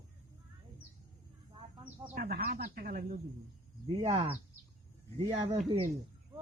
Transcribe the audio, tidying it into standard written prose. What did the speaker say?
হাজার টাকা লাগলেও দিব। দিয়া দিয়া।